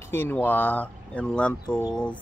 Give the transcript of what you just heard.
Quinoa and lentils.